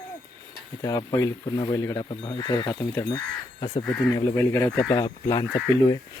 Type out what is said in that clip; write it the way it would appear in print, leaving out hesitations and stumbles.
इथं बैल, पूर्ण बैलगाडा आपण इथं राहतो मित्रांनो. असं पद्धतीने आपल्या बैलगाड्यावरती आपला लहानसा पिल्लू आहे.